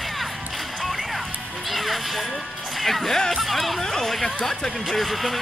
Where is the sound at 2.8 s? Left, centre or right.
Centre.